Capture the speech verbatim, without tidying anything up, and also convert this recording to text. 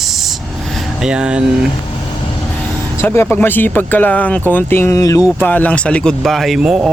Ayan. Sabi kapag masipag ka lang, konting lupa lang sa likod bahay mo.